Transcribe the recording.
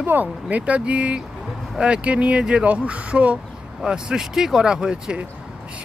এবং নেতাজি কে নিয়ে যে রহস্য সৃষ্টি করা হয়েছে।